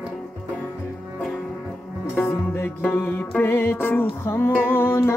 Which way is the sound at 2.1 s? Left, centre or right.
Left.